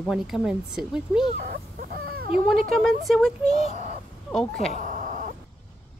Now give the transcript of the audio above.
Want to come and sit with me? You want to come and sit with me? Okay.